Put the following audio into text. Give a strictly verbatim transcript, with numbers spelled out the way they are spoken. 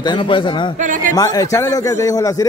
Usted no puede hacer nada. Ma, echarle lo que te dijo la sirena.